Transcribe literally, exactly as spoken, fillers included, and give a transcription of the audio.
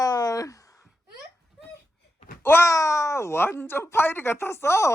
와, 완전 파이리 같았어.